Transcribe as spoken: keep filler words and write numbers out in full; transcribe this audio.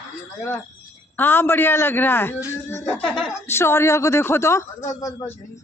हाँ बढ़िया लग रहा है। शौर्य को देखो तो। बस बस बस।